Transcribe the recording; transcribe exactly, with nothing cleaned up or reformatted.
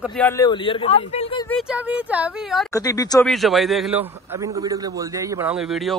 कति आले हो यार, कति हम बिल्कुल बीचों बीच है अभी। और कति बीचों बीच है भाई, देख लो। अभी इनको वीडियो के लिए बोल दिया, ये बनाऊंगे वीडियो।